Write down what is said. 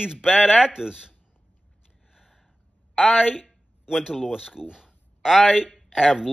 These bad actors. I went to law school. I have